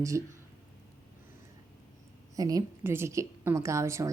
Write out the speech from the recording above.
ഇഞ്ചി. ഇനിയും രുചിക്ക് നമുക്ക് ആവശ്യമുള്ള.